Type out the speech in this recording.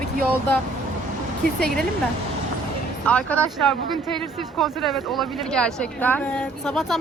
Yolda kiliseye girelim mi? Arkadaşlar, bugün Taylor Swift konseri, evet, olabilir gerçekten. Evet. Sabahtan.